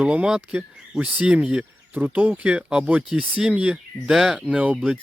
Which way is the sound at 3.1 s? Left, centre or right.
Right.